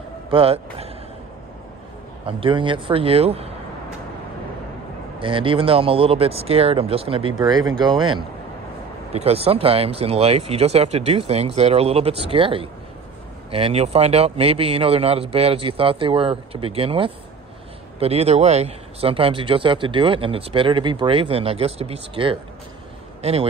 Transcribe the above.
But I'm doing it for you. And even though I'm a little bit scared, I'm just going to be brave and go in. Because sometimes in life, you just have to do things that are a little bit scary. And you'll find out maybe, they're not as bad as you thought they were to begin with. But either way, sometimes you just have to do it, and it's better to be brave than, I guess, to be scared. Anyway.